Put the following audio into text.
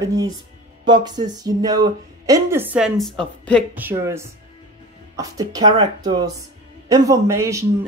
Japanese boxes, you know, in the sense of pictures of the characters, information.